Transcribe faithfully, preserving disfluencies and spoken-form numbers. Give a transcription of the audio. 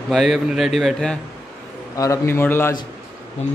भाई भी अपने रेडी बैठे हैं और अपनी मॉडल आज मम्मी।